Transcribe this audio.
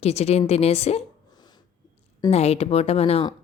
కిచిడీని తినేసి నైట్ పూట మనం.